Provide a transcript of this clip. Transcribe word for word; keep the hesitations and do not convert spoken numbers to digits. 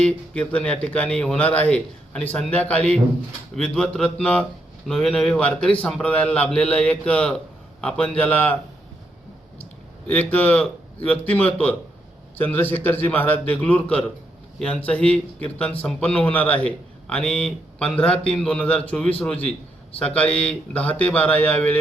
कीर्तन या ठिकाणी होणार आहे. आणि संध्याकाळी विद्वत रत्न नवे नवे वारकरी संप्रदायाला लाभलेलं एक आपण ज्याला एक व्यक्तिमत्व चंद्रशेखरजी महाराज देगलूरकर यांचंही कीर्तन संपन्न होणार आहे. आणि पंधरा तीन दोन हजार चोवीस रोजी सकाळी दहा ते बारा या वेळे.